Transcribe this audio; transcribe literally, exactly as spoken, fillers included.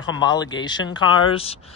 Homologation cars.